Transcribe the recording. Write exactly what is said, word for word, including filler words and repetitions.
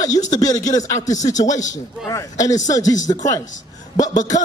Used to be able to get us out this situation. Right. And his son, Jesus the Christ. But because